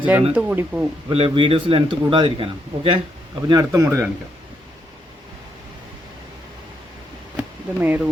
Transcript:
Length കൂടി പോവും. അപ്പോൾ വീഡിയോസ് ലെങ്ത് കൂടാതിരിക്കാനാണ്. ഓക്കെ, അപ്പോൾ ഞാൻ അടുത്ത മോഡൽ കാണിക്കാം. ഇത് മെറൂൺ.